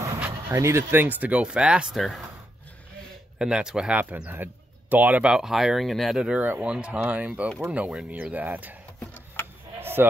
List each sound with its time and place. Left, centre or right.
0.5 s speech: right
1.0 s speech: centre
2.0 s speech: centre
3.3 s speech: centre
4.0 s speech: centre
5.3 s speech: centre
9.8 s bleat: right